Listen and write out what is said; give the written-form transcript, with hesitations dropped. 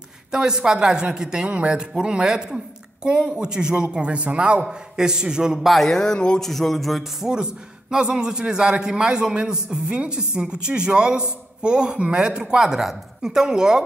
Então esse quadradinho aqui tem 1 metro por 1 metro. Com o tijolo convencional, esse tijolo baiano ou tijolo de 8 furos, nós vamos utilizar aqui mais ou menos 25 tijolos por metro quadrado. Então, logo